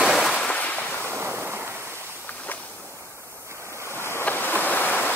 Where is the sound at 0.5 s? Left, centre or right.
Left.